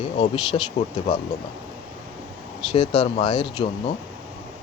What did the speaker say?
অবিশ্বাস করতে পারল না। সে তার মায়ের জন্য।